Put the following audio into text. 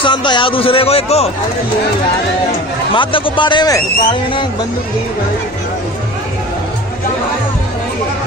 नुकसान तो यार दूसरे को एक को मार दो गुब्बारे में। बंदूक।